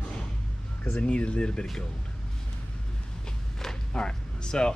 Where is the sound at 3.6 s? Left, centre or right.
Left.